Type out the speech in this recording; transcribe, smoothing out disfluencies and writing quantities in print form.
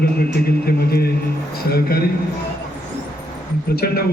व्यक्त केले ते माझे सहकारी प्रचंड.